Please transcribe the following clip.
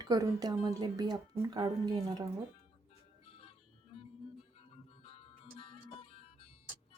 करून त्यामधले बी आपण काढून घेणार आहोत.